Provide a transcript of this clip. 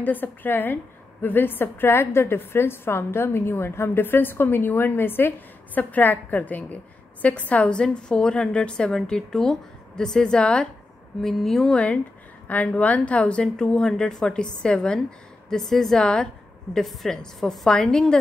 The subtrahend, we will subtract the difference from the minuend. हम difference को minuend में से subtract कर देंगे। 6472, this is our minuend, and 1247, this is our difference. For finding the